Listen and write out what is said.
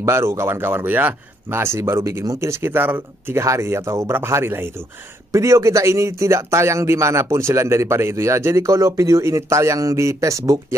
Baru kawan-kawanku ya, masih baru bikin mungkin sekitar 3 hari atau berapa hari lah itu. Video kita ini tidak tayang dimanapun selain daripada itu ya. Jadi kalau video ini tayang di Facebook.